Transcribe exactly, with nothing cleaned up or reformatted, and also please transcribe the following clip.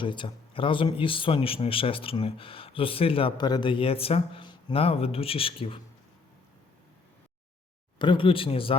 Разом із сонячною шестернею. Зусилля передається на ведучий шків. При включенні.